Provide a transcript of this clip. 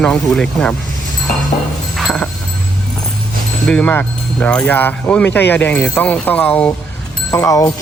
น้องถูเหล็กนะครับ ดื้อมาก เดี๋ยวเอายา โอ้ยไม่ใช่ยาแดงนี่ต้องเอา